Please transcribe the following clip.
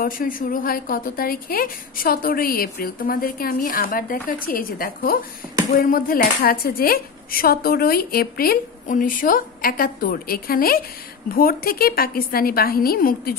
বর্ষণ শুরু হয় কত তারিখে? 17ই এপ্রিল। তোমাদেরকে আমি আবার দেখাচ্ছি, এই যে দেখো বইয়ের মধ্যে লেখা আছে যে 17ই এপ্রিল 1971। এখানে ভোর থেকে পাকিস্তানি বাহিনী মুক্তি।